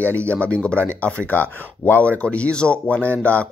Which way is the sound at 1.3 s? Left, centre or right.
Left.